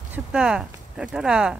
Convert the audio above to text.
춥다. 떨떠라.